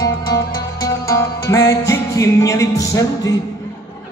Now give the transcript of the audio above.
Mé děti měly přeludy.